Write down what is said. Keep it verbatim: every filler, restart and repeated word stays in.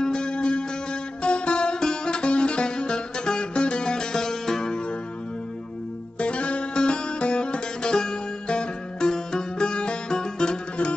(no speech)